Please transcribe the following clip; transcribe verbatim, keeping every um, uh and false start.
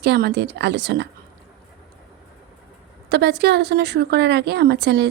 আমাদের আলোচনা। তবে আজকে আলোচনা শুরু করার আগে আমার চ্যানেলে।